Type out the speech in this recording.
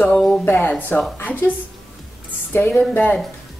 So bad. So I just stayed in bed.